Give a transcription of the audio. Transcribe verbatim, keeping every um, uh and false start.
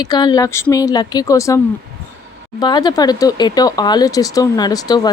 ఇక లక్ష్మి లక్కీ కోసం బాధపడుతూ ఎటో ఆలోచిస్తూ నడుస్తూ.